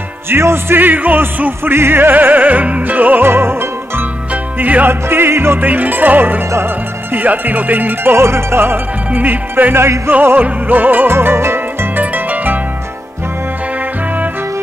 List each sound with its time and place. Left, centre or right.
0.3 s music: right
0.7 s music: right
3.3 s music: right
4.3 s music: right
5.6 s music: right
9.8 s music: right
10.4 s music: right
12.0 s harp: right